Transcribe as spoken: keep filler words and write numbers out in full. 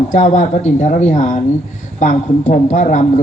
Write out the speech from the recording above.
เจ้าวาดวัดอินทรวิหาร บางขุนพรหมพระราม